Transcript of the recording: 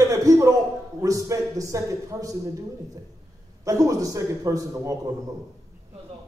Man, people don't respect the second person to do anything. Like, who was the second person to walk on the moon?